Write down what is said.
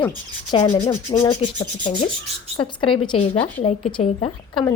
ചാനലും നിങ്ങൾക്ക് ഇഷ്ടപ്പെട്ടെങ്കിൽ സബ്സ്ക്രൈബ് ചെയ്യുക, ലൈക്ക് ചെയ്യുക, കമൻറ്റ്.